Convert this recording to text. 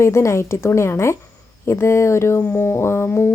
ഇത് നൈറ്റി തുണിയാണേ. ഇത് ഒരു